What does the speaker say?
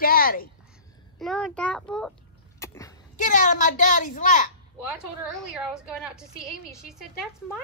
Daddy. No, that won't. Get out of my daddy's lap. Well, I told her earlier I was going out to see Amy. She said, that's my